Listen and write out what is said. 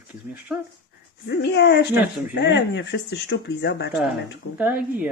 Zmieszczą? Zmieszczą się, nie? Pewnie, wszyscy szczupli, zobacz, Tak, Tomeczku. Tak.